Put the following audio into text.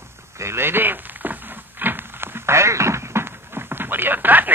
Okay, lady. Hey, what do you got in